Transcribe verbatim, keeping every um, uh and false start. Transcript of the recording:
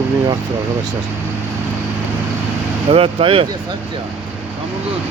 Bugün yaktık arkadaşlar. Evet dayı. Saç ya. Çamurlu.